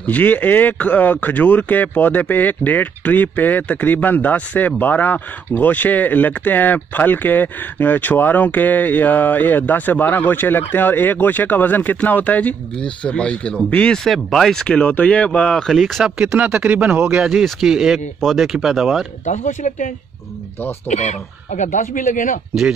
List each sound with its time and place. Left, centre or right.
0.0 s speech: left
12.7 s speech: left
13.9 s speech: centre
14.8 s speech: left
15.7 s speech: centre
16.3 s speech: right